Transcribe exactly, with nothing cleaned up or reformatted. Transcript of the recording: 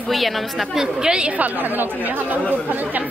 Gå igenom en sån här pipgrej ifall det händer någonting med Johanna och hon går paniken.